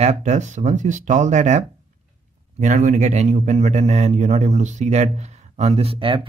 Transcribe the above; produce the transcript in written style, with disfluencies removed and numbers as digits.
App does. So once you install that app, you're not going to get any open button and you're not able to see that on this app.